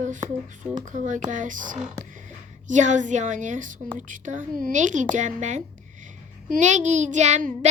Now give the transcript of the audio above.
Soğuk soğuk hava gelsin. Yaz yani sonuçta. Ne giyeceğim ben? Ne giyeceğim ben?